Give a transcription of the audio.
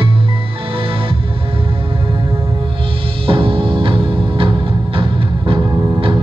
(no speech)